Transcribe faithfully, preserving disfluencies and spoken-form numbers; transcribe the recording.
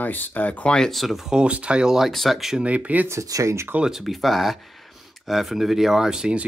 Nice, uh, quiet sort of horsetail-like section. They appear to change colour, to be fair, uh, from the video I've seen. So